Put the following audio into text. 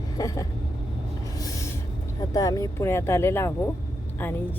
आता आम्ही पुण्यात आलेलो आहो आणि.